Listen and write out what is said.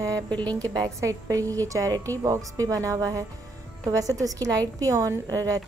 Building के back side पर ही ये चैरिटी बॉक्स भी बना हुआ है। तो वैसे तो इसकी लाइट भी ऑन रहती।